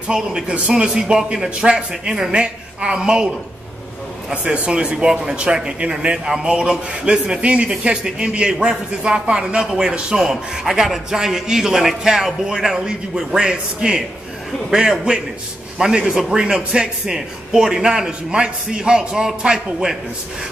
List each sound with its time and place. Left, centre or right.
0.1 s a man's voice: centre
4.3 s a man's voice: right